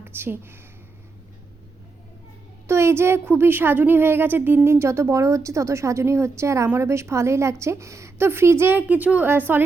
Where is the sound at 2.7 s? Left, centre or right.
Right.